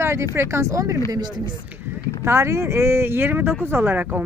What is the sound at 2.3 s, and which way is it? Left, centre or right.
Speech, right.